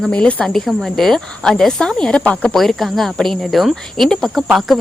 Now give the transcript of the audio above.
மேல சந்தேகம் வந்து அந்த சாமியாரை பார்க்க போயிருக்காங்க அப்படின்னதும் இந்த பக்கம் பார்க்க.